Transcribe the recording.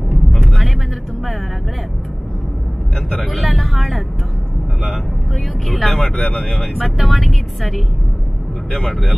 ಮಳೆ ಬಂದ್ರೆ ತುಂಬಾ ರಗಳೆ ಆಯ್ತು. ಎಂತ ರಗಳೆ? ಹುಲ್ಲೆಲ್ಲ ಹಾಳಾಯ್ತು. ಅಲ್ಲ, ಕೊಯ್ಯೋಕಿಲ್ಲ. ದುಡ್ಡೇ ಮಾಡ್ರಿ ಅಲ್ಲ ನೀವು ಈ ಭತ್ತ ಒಣಗಿತ್ತು ಸರಿ. ದುಡ್ಡೇ ಮಾಡ್ರಿ.